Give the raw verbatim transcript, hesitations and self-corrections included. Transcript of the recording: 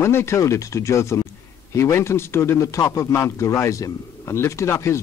When they told it to Jotham, he went and stood in the top of Mount Gerizim, and lifted up his